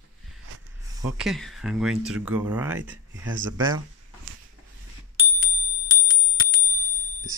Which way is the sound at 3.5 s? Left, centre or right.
Centre.